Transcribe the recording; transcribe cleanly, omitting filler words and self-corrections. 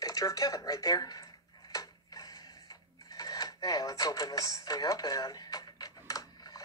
Picture of Kevin right there. Hey, let's open this thing up and...